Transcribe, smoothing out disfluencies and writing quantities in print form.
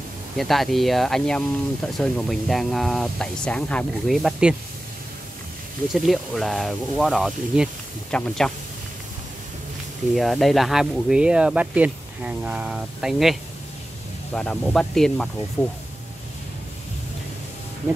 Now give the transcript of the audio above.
Hiện tại thì anh em thợ sơn của mình đang tẩy sáng hai bộ ghế bát tiên với chất liệu là gỗ gõ đỏ tự nhiên 100%. Thì đây là hai bộ ghế bát tiên hàng tay nghề và là mẫu bát tiên mặt hổ phù. Nhân.